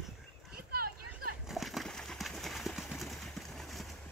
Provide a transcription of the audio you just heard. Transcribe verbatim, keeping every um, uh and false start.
Keep going, you're good.